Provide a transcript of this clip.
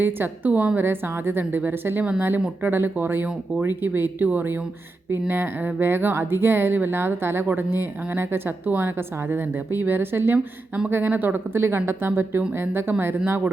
ചത്തുപോകാൻ വരെ സാധ്യതയുണ്ട്. വിരശല്യം വന്നാൽ മുട്ടടൽ കുറയും, കോഴിക്ക് വെയിറ്റ് കുറയും, പിന്നെ വേഗം അധികമായാലും വല്ലാതെ തല കുടഞ്ഞ് അങ്ങനെയൊക്കെ ചത്തുപോകാനൊക്കെ സാധ്യതയുണ്ട്. അപ്പോൾ ഈ വിരശല്യം നമുക്കെങ്ങനെ തുടക്കത്തിൽ കണ്ടെത്താൻ പറ്റും, എന്തൊക്കെ മരുന്നാണ്